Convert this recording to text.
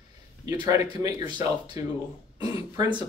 You try to commit yourself to principles.